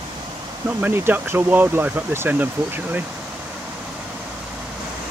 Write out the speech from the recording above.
Not many ducks or wildlife up this end, unfortunately.